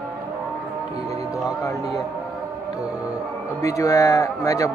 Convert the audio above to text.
ठीक है जी, दुआ कर ली है। तो अभी जो है मैं जब।